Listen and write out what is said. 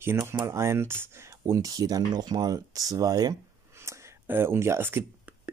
Hier nochmal eins und hier dann nochmal zwei. Und ja, es gibt